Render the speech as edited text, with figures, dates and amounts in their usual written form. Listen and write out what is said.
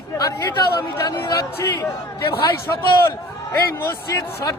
আর এটাও আমি জানিয়ে রাখছি যে ভাই সকল, এই মসজিদ।